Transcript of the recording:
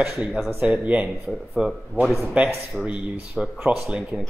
Especially, as I say at the end, for what is the best for reuse, for cross-linking and